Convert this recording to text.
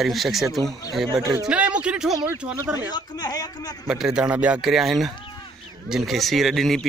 شخصيتون هي ٻه ٽي داڻا ٻيا ڪريا آهن جن کي سير ڏني.